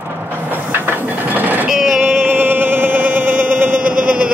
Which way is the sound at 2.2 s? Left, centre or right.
Right.